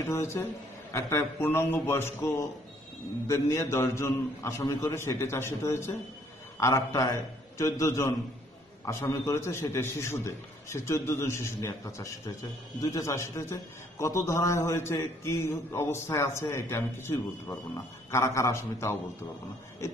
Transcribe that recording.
হয়েছে একটা পূর্ণাঙ্গ বয়স্কদের নিয়ে 10 জন আসামি করে সেটা চার্জশিট হয়েছে, আর একটায় 14 জন আসামি করেছে সেটা শিশুদের, সে 14 জন শিশু নিয়ে একটা চার্জশিট হয়েছে। দুইটা চার্জশিট হয়েছে। কত ধারায় হয়েছে, কি অবস্থায় আছে, এটা আমি কিছুই বলতে পারবো না। কারা কারা আসামি তাও বলতে পারবো না।